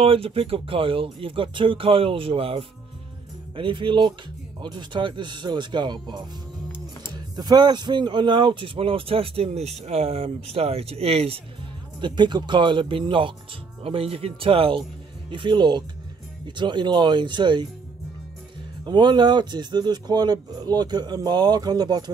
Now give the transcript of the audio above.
The pickup coil, you've got two coils you have, and if you look, I'll just take this oscilloscope off. The first thing I noticed when I was testing this Stator is the pickup coil had been knocked. I mean, you can tell if you look, it's not in line, see? And what I noticed that there's quite a mark on the bottom.